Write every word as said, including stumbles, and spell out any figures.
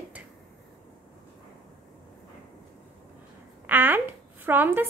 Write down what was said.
And from the